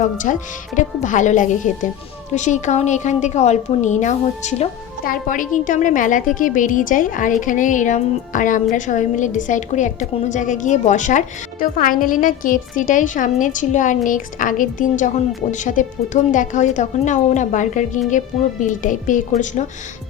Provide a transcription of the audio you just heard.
টক ঝাল, এটা খুব ভালো লাগে খেতে। তো সেই কারণে এখান থেকে অল্প নিয়ে নেওয়া হচ্ছিলো। তারপরে কিন্তু আমরা মেলা থেকে বেরিয়ে যাই। আর এখানে এরম আর আমরা সবাই মিলে ডিসাইড করি একটা কোনো জায়গায় গিয়ে বসার। তো ফাইনালি না কেএফসিটাই সামনে ছিল। আর নেক্সট আগের দিন যখন ওদের সাথে প্রথম দেখা হয়েছে তখন না ও না বার্গার কিংয়ে পুরো বিলটাই পে করেছিল।